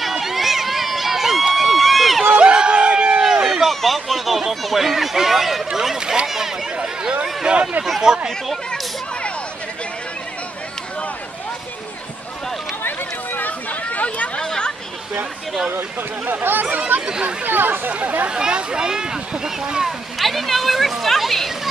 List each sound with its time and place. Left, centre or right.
0.0 s run: centre
2.3 s a sound: right
3.2 s run: centre
3.8 s a sound: centre
7.4 s speech: right
12.8 s run: left
13.9 s a sound: left
14.4 s a sound: centre
16.3 s speech: right
16.6 s speech: right
17.0 s speech: centre
17.5 s speech: right
18.3 s speech: right
20.2 s speech: centre